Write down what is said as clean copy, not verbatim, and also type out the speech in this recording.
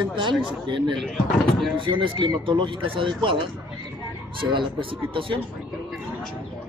Y si tiene las condiciones climatológicas adecuadas, se da la precipitación.